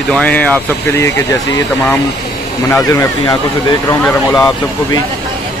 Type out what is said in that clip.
दुआएं हैं आप सबके लिए कि जैसे ये तमाम मनाजिर मैं अपनी आंखों से देख रहा हूँ, मेरा मौला आप सबको भी।